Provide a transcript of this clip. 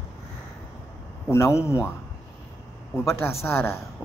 Unaumwa, umepata hasara.